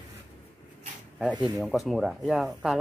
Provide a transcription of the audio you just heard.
Kayak gini ongkos murah. Ya kalah.